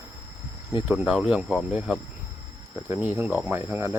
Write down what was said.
มีต้นดาวเรืองพร้อมด้วยครับ ก็จะมีทั้งดอกไม้ทั้งอัน